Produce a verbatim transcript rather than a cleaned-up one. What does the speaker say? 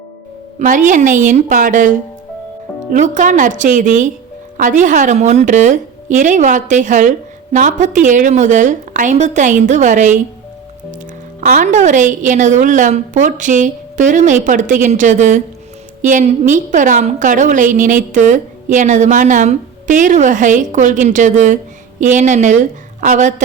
மரியன்னையின் பாடல். லூக்கா நற்செய்தி அதிகாரம் ஒன்று, இறை வார்த்தைகள் நாற்பத்தி ஏழு முதல் ஐம்பத்தி ஐந்து வரை. ஆண்டவரை எனது உள்ளம் போற்றி பெருமைப்படுத்துகின்றது. என் மீட்பராம் கடவுளை நினைத்து எனது மனம் பேருவகை கொள்கின்றது. ஏனெனில் அவர்.